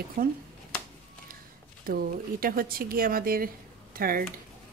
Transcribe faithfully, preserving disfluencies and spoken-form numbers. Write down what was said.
দেখুন, তো এটা হচ্ছে গিয়ে আমাদের থার্ড।